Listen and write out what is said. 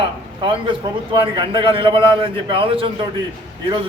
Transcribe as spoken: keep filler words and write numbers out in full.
కాంగ్రెస్ ప్రభుత్వానికి అండగా నిలబడాలని చెప్పి ఆలోచనతోటి ఈరోజు.